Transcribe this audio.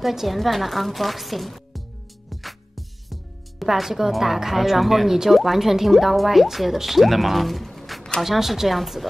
个简短的 unboxing，你把这个打开，然后你就完全听不到外界的声音。真的吗？好像是这样子的。